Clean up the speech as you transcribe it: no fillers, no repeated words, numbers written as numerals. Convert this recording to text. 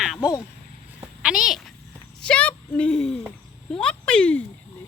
5 โมง อันนี้ ชึบนี่ หัวปี